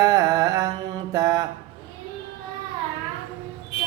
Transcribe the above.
Anta.